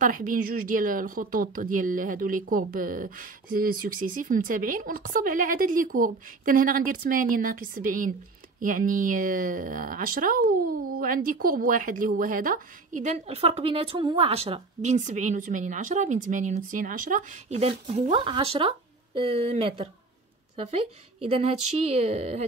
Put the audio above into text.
طرح بين جوج ديال الخطوط ديال هادو les courbes successives متابعين، ونقسم على عدد les courbes. إذا هنا غندير 80 ناقص 70 يعني 10، وعندي courbe واحد اللي هو هذا. إذا الفرق بيناتهم هو 10، بين 70 و 80 10، بين 80 و 90 10، إذا هو 10 متر. صافي. إذا هادشي.